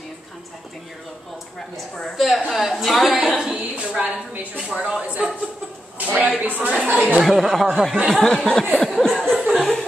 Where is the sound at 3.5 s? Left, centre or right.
Right.